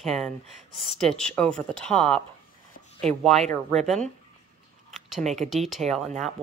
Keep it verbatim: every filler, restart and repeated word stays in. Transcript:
Can stitch over the top a wider ribbon to make a detail, and that will